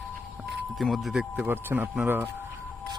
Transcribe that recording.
ইতিমধ্যে দেখতে পাচ্ছেন আপনারা।